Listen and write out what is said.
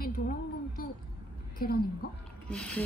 이 노란 건 또 계란인가?